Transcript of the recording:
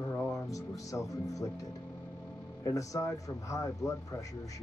Her arms were self-inflicted. And aside from high blood pressure, she